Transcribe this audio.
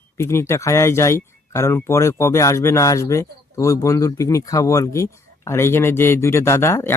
পিকনিকটা খাইয়াই যাই, কারণ পরে কবে আসবে না আসবে, তো ওই বন্ধুর পিকনিক খাবো আর কি। আর এইখানে যে দুইটা দাদা।